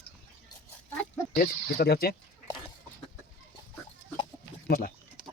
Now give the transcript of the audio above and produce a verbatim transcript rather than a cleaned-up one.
তেজ কিছুটা দেওয়া হচ্ছে মশলা।